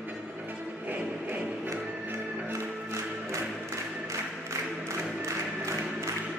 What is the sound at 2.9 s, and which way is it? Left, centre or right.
Music, right.